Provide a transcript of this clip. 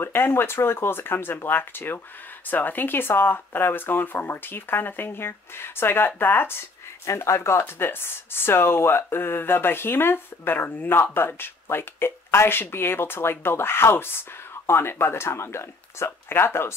And what's really cool is it comes in black too. So I think he saw that I was going for a Mortef kind of thing here. So I got that, and I've got this. So the behemoth better not budge. Like, I should be able to like build a house on it by the time I'm done. So I got those.